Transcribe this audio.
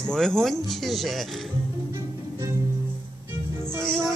Mooi hondje zeg. Mooi.